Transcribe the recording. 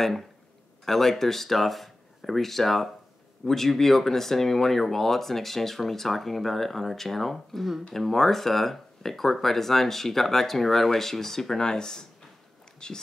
I like their stuff. I reached out. Would you be open to sending me one of your wallets in exchange for me talking about it on our channel? Mm-hmm. And Martha at Cork by Design, she got back to me right away. She was super nice. She